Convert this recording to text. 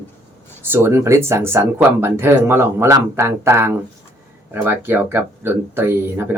ศูนย์ผลิตสร้างสรรค์ความบันเทิงหมอลองหมอลำต่างๆ หรือว่าเกี่ยวกับดนตรีนะพี่น้อง